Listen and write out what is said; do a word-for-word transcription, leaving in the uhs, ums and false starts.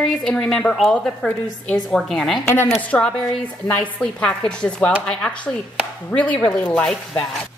And remember, all the produce is organic. And then the strawberries nicely packaged as well. I actually really, really like that.